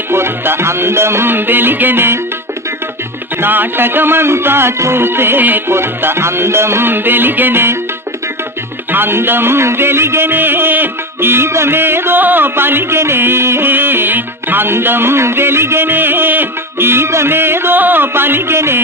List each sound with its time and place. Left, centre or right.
0.1 s music: right
3.3 s music: right
8.9 s music: right